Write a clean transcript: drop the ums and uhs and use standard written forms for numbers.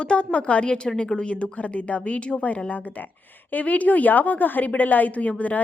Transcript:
ಹುತಾತ್ಮ ಕಾರ್ಯಾಚರಣೆಗಳು ಎಂದು ಕರೆದಿದ್ದ ವಿಡಿಯೋ ವೈರಲ್ ಆಗಿದೆ. ಈ ವಿಡಿಯೋ ಯಾವಾಗ ಹರಿಬಿಡಲಾಯಿತು ಎಂಬುದರ